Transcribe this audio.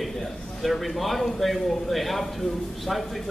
Yes. They're remodeled, they have to seismically.